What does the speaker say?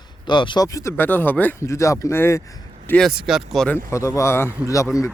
তো সবচেয়ে বেটার হবে যদি আপনি টিএস কার্ড করেন, অথবা যদি আপনি